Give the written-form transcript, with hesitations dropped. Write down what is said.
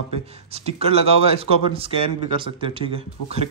पे स्टिकर लगा हुआ है, इसको अपन स्कैन भी कर सकते हैं, ठीक है। वो।